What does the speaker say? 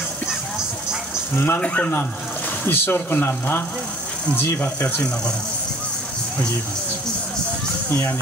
माङको नाम, ईश्वरको नाममा जीव हत्या चाहिँ नगरौँ, यही भन्छ। यहाँ।